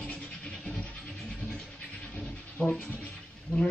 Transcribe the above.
Sånn.